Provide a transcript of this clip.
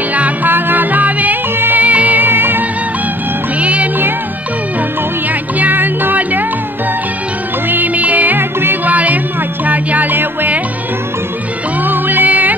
လာခါကလာပဲ နေမြဲသူ့မုံရကြံတော့လေ ဝီမြေတွေ့ကြတယ်မှချကြလဲဝဲသူလဲ။